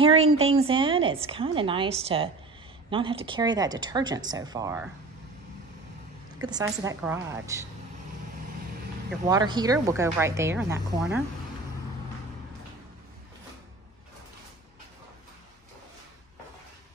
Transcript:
Carrying things in, it's kind of nice to not have to carry that detergent so far. Look at the size of that garage. Your water heater will go right there in that corner.